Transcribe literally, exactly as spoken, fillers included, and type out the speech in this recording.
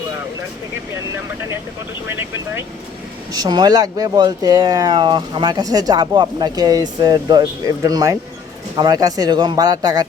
ওনার থেকে প্যান নাম্বারটা নিয়ে আসতে কত সময় লাগবেন ভাই? সময় লাগবে বলতে আহ, আমার কাছে যাব আপনাকে, don't mind, আমার কাছে এরকম বাড়ার টাকা।